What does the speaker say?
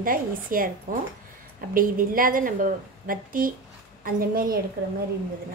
ஈஸியாக இருக்கும். அப்படி இது இல்லாத நம்ம வத்தி அந்த மாதிரி எடுக்கிற மாதிரி இருந்ததுன்னா.